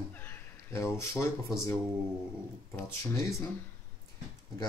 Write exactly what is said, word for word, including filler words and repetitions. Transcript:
É o shoyu para fazer o prato chinês, né?